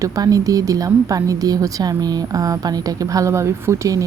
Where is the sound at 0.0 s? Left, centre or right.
Right.